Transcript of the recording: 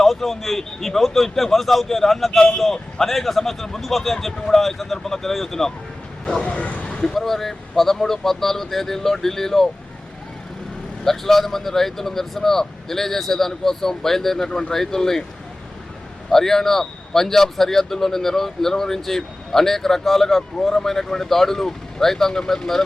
అవసరం ఉంది. ఈ ప్రభుత్వం ఇట్లే కొనసాగితే రానున్న కాలంలో అనేక సమస్యలు ముందుకు వస్తాయని చెప్పి కూడా ఈ సందర్భంగా తెలియజేస్తున్నాం. ఫిబ్రవరి 13, 14 తేదీల్లో ఢిల్లీలో లక్షలాది మంది రైతులు నిరసన తెలియజేసేదానికోసం బయలుదేరినటువంటి రైతుల్ని హర్యానా, పంజాబ్ సరిహద్దుల్లోనే నిర్వహించి అనేక రకాలుగా క్రూరమైనటువంటి దాడులు రైతాంగం మీద.